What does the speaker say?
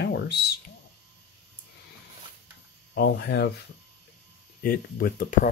Hours, I'll have it with the proper.